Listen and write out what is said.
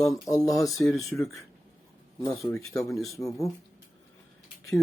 Allah'a Seyr-i Sülük. Ondan sonra kitabın ismi bu. Ki